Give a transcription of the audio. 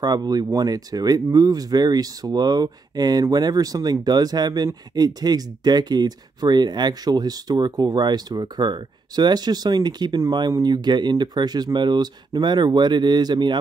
probably want it to. It moves very slow, and whenever something does happen, it takes decades for an actual historical rise to occur. So that's just something to keep in mind when you get into precious metals, no matter what it is. I mean,